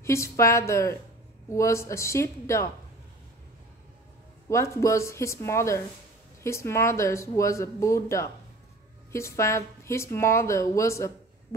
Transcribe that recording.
His father was a sheepdog. What was his mother? His mother was a bulldog. His mother was a